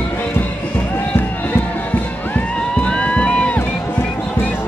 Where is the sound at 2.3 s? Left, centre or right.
Centre.